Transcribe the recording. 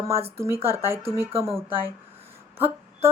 माझं तुम्ही करताय, तुम्ही कमवताय. फक्त.